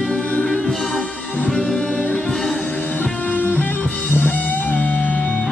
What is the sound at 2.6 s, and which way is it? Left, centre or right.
Music, left.